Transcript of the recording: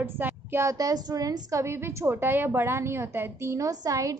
Side क्या होता है स्टूडेंट्स, कभी भी छोटा या बड़ा नहीं होता है, तीनों साइड।